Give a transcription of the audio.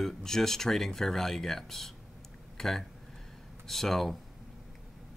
Just trading fair value gaps. Okay, so.